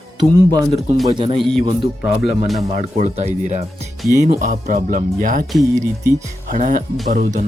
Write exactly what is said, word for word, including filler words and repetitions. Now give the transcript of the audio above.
ತುಂಬ ಅಂದರೆ ತುಂಬ ಜನ ಈ ಒಂದು ಪ್ರಾಬ್ಲಮನ್ನು ಮಾಡ್ಕೊಳ್ತಾ ಇದ್ದೀರಾ. ಏನು ಆ ಪ್ರಾಬ್ಲಮ್, ಯಾಕೆ ಈ ರೀತಿ ಹಣ ಬರೋದನ್ನು?